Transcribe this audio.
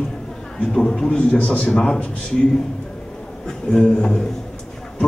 De torturas e de assassinatos que se